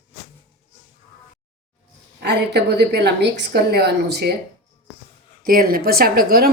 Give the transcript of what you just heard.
આ રીતે બધું પહેલાં મિક્સ કરી લેવાનું છે તેલને, પછી આપણે ગરમ.